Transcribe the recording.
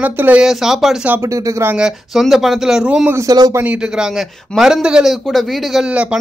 பணத்திலேயே சாப்பாடு சாப்பிட்டுக்கிட்டு இருக்கிறாங்க, சொந்த பணத்தில் ரூமுக்கு செலவு பண்ணிக்கிட்டு இருக்கிறாங்க, மருந்துகளுக்கு கூட வீடுகளில் பணம்.